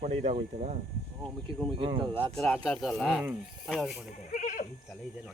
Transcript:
ಇದಾಗೋಯ್ತಲ್ಲ. ಹ್ಞೂ, ಮುಕ್ಕಿಕೊಂಡು ಮುಕ್ಕಿರ್ತಲ್ಲ, ಆ ಥರ ಆಡ್ತಾ ಇರ್ತಲ್ಲ. ಅದು ಆಡ್ಕೊಂಡಿದ್ದಾರೆ. ಈಗ ತಲೆ ಇದೆ ನೋಡಿ.